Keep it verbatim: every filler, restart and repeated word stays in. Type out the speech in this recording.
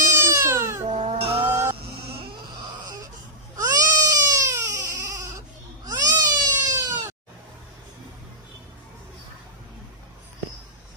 Ba?